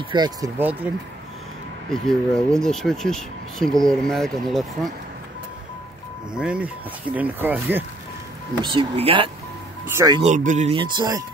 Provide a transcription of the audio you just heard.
Tracks to the both of them. Here's your window switches, single automatic on the left front. Alrighty, let's get in the car here. Let me see what we got. Show you a little bit of the inside.